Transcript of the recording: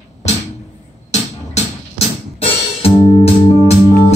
(no speech)